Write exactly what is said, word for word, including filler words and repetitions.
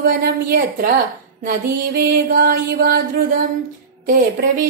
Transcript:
वनं यत्र नदीवेगा इवाद्रुतं ते प्रवि।